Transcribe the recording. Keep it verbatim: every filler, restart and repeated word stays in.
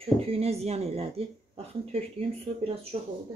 Kötüyünə ziyan elədi. Baxın, tökdüyüm su biraz çox oldu.